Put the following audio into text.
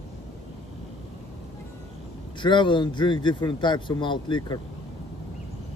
Travel and drink different types of malt liquor.